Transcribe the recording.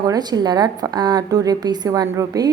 కూడా చిల్లర 2 rupees 1 rupee.